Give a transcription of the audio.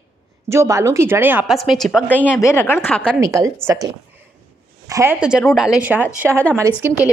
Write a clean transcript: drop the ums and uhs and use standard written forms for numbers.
जो बालों की जड़ें आपस में चिपक गई हैं वे रगड़ खाकर निकल सकें। है तो ज़रूर डालें शहद। शहद हमारे स्किन के लिए।